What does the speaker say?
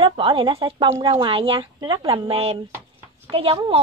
Lớp vỏ này nó sẽ bong ra ngoài nha, nó rất là mềm. Cái giống.